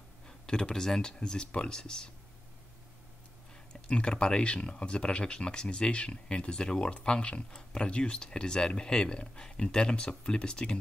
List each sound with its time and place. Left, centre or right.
0.3 s speech: centre
3.8 s speech: centre